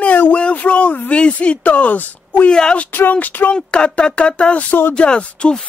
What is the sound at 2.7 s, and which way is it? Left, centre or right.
Speech, left.